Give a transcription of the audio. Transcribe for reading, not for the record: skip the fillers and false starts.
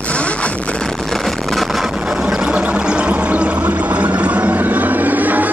(no speech)